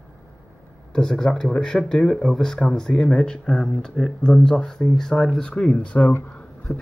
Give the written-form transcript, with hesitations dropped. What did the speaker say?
Does exactly what it should do, it overscans the image and it runs off the side of the screen. So